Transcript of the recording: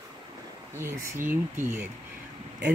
Yes, you did.